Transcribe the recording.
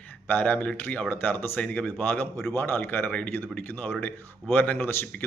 Paramilitary, അവിടുത്തെ അർദ്ധസൈനിക വിഭാഗം ഒരുപാട് ആൾക്കാരെ റെയ്ഡ് ചെയ്ത് പിടിക്കുന്നു, അവരുടെ ഉപകരണങ്ങൾ നശിപ്പിക്കുന്നു.